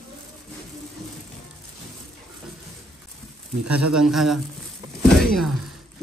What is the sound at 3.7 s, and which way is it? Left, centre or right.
Speech, right.